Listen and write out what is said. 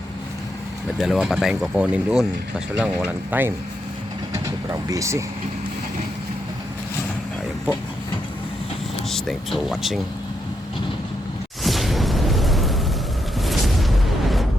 May dalawa pa tayong kukunin doon. Kaso lang walang time. Sobrang busy. Ayun po. Thanks for watching.